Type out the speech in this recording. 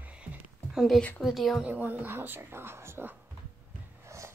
I'm basically the only one in the house right now, so.